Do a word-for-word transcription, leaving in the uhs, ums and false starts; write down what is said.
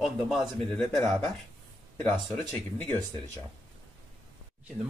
Onu da malzemelerle beraber biraz sonra çekimini göstereceğim. Şimdi